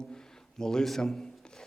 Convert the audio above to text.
Молився.